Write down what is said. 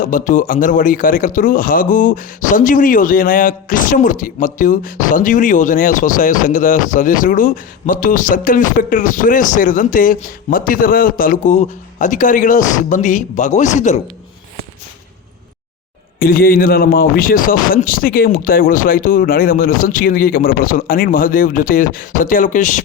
ಮತ್ತು ಅಂಗನವಾಡಿ ಕಾರ್ಯಕರ್ತರು ಹಾಗೂ ಸಂಜೀವಿನಿ ಯೋಜನೆಯ ಕೃಷ್ಣಮೂರ್ತಿ ಮತ್ತು ಸಂಜೀವಿನಿ ಯೋಜನೆಯ ಸ್ವಸಹಾಯ ಸಂಘದ ಸದಸ್ಯರುಗಳು ಮತ್ತು ಸರ್ಕಲ್ ಇನ್ಸ್ಪೆಕ್ಟರ್ ಸುರೇಶ್ ಸೇರಿದಂತೆ ಮತ್ತಿತರ ತಾಲೂಕು ಅಧಿಕಾರಿಗಳ ಸಿಬ್ಬಂದಿ ಭಾಗವಹಿಸಿದ್ದರು. ಇಲ್ಲಿಗೆ ಇಂದಿನ ನಮ್ಮ ವಿಶೇಷ ಸಂಚಿಕೆ ಮುಕ್ತಾಯಗೊಳಿಸಲಾಯಿತು. ನಾಳಿನ ಮುಂದಿನ ಸಂಚಿಕೆಯೊಂದಿಗೆ ಕ್ಯಾಮರಾ ಪರ್ಸನ್ ಅನಿಲ್ ಮಹದೇವ್ ಜೊತೆ ಸತ್ಯ ಲೋಕೇಶ್.